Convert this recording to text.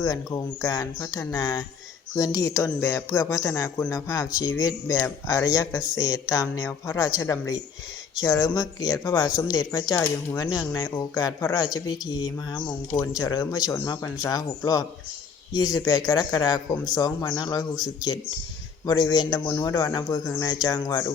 ลื่อนโครงการพัฒนาพื้นที่ต้นแบบเพื่อพัฒนาคุณภาพชีวิตแบบอารยเกษตรตามแนวพระราชดำริ เฉลิมพระเกียรติพระบาทสมเด็จพระเจ้าอยู่หัวเนื่องในโอกาสพระราชพิธีมหามงคลเฉลิมพระชนมพรรษา 6 รอบ 28 กรกฎาคม 2567 บริเวณตำบลหัวดอน อำเภอเขื่องใน จังหวัด